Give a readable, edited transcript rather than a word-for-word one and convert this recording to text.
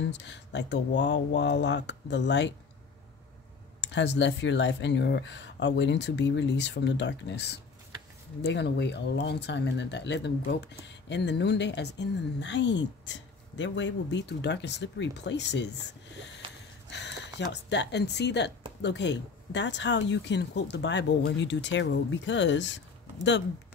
Like the wall warlock, the light has left your life and you are waiting to be released from the darkness. They're going to wait a long time in the dark. Let them grope in the noonday as in the night. Their way will be through dark and slippery places. Y'all, that and see that, okay, that's how you can quote the Bible when you do tarot, because the